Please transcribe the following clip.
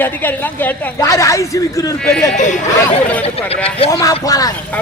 அதிகாரி எல்லாம் கேட்டாங்க. யாரு ஐசி விக்கிற ஒரு பெரிய அதிகாரி? ஊர்ல வந்து பாடுறா. போமா போலாம்.